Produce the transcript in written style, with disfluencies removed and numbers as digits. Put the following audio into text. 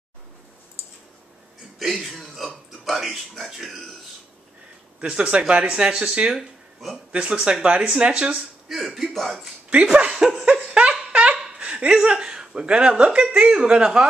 Invasion of the Body Snatchers. This looks like Body Snatchers to you? What? This looks like Body Snatchers? Yeah, Peapods. Peapods. We're gonna look at these. We're gonna.